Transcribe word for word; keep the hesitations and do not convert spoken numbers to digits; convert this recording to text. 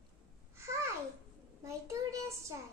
Hi, my today's rhyme.